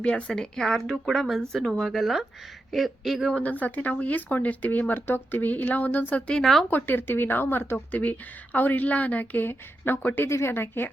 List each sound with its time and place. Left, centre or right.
0.0 s speech: left; by 3.2 s centre
3.3 s speech: left
6.4 s speech: centre
6.7 s speech: left
7.9 s speech: left
9.4 s speech: left